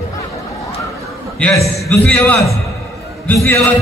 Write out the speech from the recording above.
Yes, दुसरी आवाज, दुसरी आवाज.